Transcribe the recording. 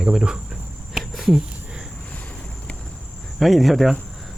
ก็ไม่รู้ เฮ้ย เดี๋ยวเดี๋ยว